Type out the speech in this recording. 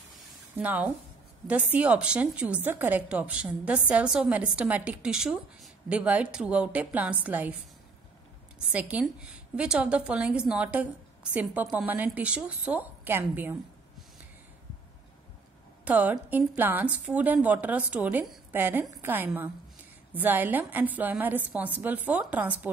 Now the C option, choose the correct option. The cells of meristematic tissue divide throughout a plant's life. Second, which of the following is not a simple permanent tissue? So cambium. Third, in plants, food and water are stored in parenchyma. Xylem and phloem are responsible for transport.